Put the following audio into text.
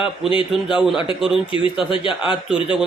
पुणे येथून जाऊन अटक करून 24 तासाच्या आत चोरीचा गुन्हा.